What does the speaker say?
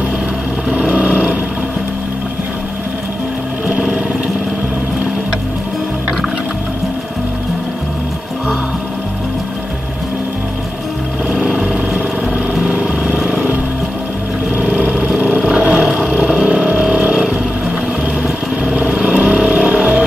(no speech)